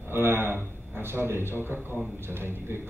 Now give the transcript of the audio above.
Là làm sao để cho các con trở thành những người.